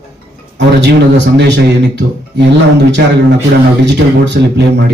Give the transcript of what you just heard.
ಅವರ ಜೀವನದ ಸಂದೇಶ ಏನಿತ್ತು, ಈ ಎಲ್ಲ ಒಂದು ವಿಚಾರಗಳನ್ನ ಕೂಡ ನಾವು ಡಿಜಿಟಲ್ ಬೋರ್ಡ್ಸ್ ಅಲ್ಲಿ ಪ್ಲೇ ಮಾಡಿ.